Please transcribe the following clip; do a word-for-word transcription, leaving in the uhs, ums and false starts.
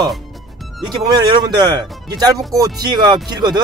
이렇게 보면 여러분들 이게 짧고 뒤가 길거든.